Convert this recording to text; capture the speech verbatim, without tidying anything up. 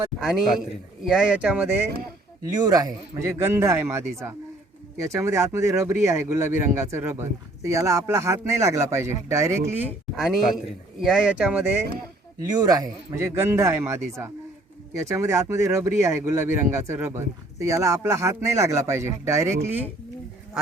आणि या याच्यामध्ये ल्यूर आहे, म्हणजे गंध आहे मादीचा. याच्यामध्ये आतमध्ये रबरी आहे, गुलाबी रंगाचं रबर, तर याला आपला हात नाही लागला पाहिजे डायरेक्टली. आणि या याच्यामध्ये ल्यूर आहे, म्हणजे गंध आहे मादीचा. याच्यामध्ये आतमध्ये रबरी आहे, गुलाबी रंगाचं रबर, तर याला आपला हात नाही लागला पाहिजे डायरेक्टली.